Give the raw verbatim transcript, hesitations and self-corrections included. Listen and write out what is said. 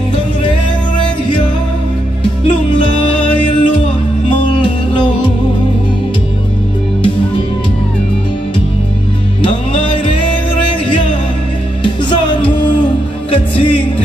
Dang reng reng hian lung lai lua mol lo nang ngai reng reng hian zan mu ka ching.